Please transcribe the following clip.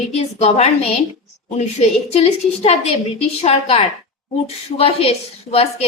British government 1941 খ্রিস্টাব্দে British সরকার put সুভাষকে।